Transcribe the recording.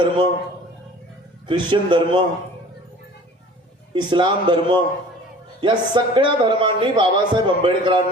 धर्म, ख्रिश्चन धर्म, इस्लाम धर्म, या सगळ्या धर्मांनी बाबासाहेब आंबेडकरांना.